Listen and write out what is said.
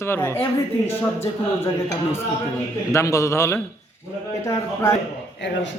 পারবো? এভরিথিং, সব যে কোনো জায়গাতে আপনি ইউজ করতে পারবেন। দাম কত তাহলে? এটার প্রায় 1100।